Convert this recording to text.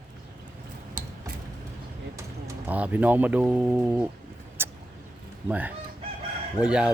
พาพี่น้องมาดู แม่ หัวยาว